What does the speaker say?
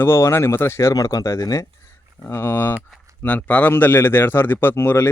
ಅನುಭವನ ನಿಮ್ಮ ಹತ್ರ ಶೇರ್ ಮಾಡ್ಕೊತಾ ಇದ್ದೀನಿ. ನಾನು ಪ್ರಾರಂಭದಲ್ಲಿ ಹೇಳಿದ್ದೆ, 2023ರಲ್ಲಿ.